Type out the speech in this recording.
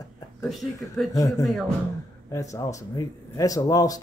So she could put you a meal on. That's awesome. That's a lost